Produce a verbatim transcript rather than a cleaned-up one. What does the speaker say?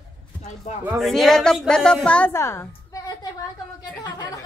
Ahí va. Sí, Beto, Beto pasa. Este Juan como que te agarra.